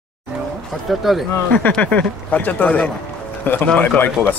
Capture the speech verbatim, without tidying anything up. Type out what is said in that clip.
買っちゃったぜ。買っちゃったぜ。なんかマイコが。